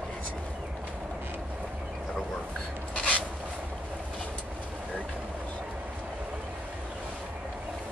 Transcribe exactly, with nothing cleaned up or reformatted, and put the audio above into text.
Easy. That'll work. Here he comes.